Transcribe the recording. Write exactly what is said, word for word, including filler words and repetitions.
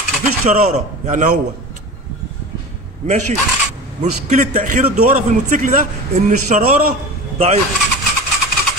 مفيش شراره يعني هو ماشي. مشكلة تأخير الدواره في الموتوسيكل ده ان الشرارة ضعيفة.